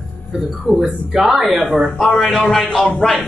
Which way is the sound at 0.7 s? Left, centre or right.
Centre.